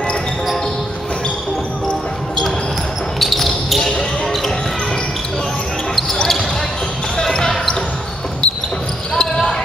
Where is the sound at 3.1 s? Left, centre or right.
Centre.